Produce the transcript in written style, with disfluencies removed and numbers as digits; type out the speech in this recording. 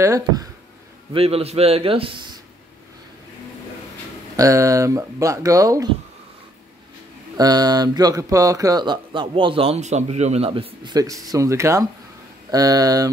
Viva Las Vegas, Black Gold, Joker Poker, that was on, so I'm presuming that'll be fixed as soon as they can.